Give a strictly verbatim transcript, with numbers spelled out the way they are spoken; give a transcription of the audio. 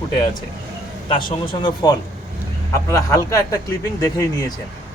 ফুটে আছে, তার সঙ্গে সঙ্গে ফল। আপনারা হালকা একটা ক্লিপিং দেখেই নিয়েছেন।